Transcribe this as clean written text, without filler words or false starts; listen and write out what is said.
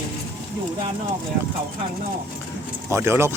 อยู่ด้านนอกเลยครับเขาข้างนอก อ๋อเดี๋ยวเรา